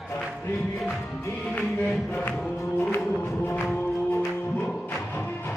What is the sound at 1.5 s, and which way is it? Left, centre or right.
Music, centre.